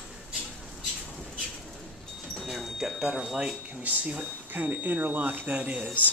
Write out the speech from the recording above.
There, we've got better light. Can we see what kind of interlock that is?